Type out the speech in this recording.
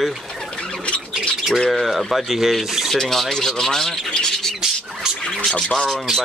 Where a budgie is sitting on eggs at the moment. A burrowing.